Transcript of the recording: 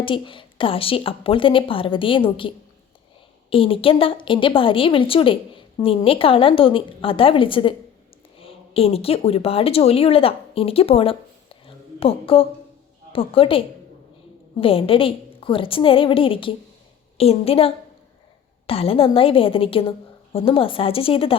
കാശി അപ്പോൾ തന്നെ പാർവതിയെ നോക്കി. എനിക്കെന്താ, എന്റെ ഭാര്യയെ വിളിച്ചൂടെ? നിന്നെ കാണാൻ തോന്നി, അതാ വിളിച്ചത്. എനിക്ക് ഒരുപാട് ജോലിയുള്ളതാ, എനിക്ക് പോണം. പൊക്കോ. പൊക്കോട്ടെ. വേണ്ടടി, കുറച്ചു നേരം ഇവിടെ ഇരിക്ക്. എന്തിനാ? തല നന്നായി വേദനിക്കുന്നു, ഒന്ന് മസാജ് ചെയ്തതാ.